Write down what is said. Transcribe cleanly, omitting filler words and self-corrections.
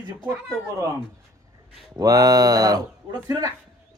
যে কত বড় আম। ওয়াও। ওটা ছিল না।